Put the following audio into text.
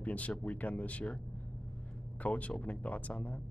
Championship weekend this year. Coach, opening thoughts on that?